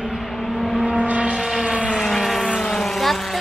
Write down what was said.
जब।